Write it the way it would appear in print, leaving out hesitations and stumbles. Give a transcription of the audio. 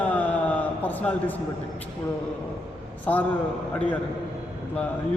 పర్సనాలిటీస్ని బట్టి ఇప్పుడు సారు అడిగారు ఇట్లా.